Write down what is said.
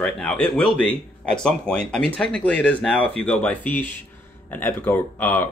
Right now. It will be at some point. I mean, technically it is now if you go by Fiche and Epico.